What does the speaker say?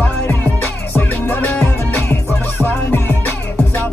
Say you never ever leave from beside me. 'Cause I